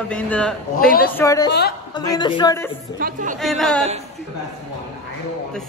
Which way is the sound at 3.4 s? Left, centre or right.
Centre.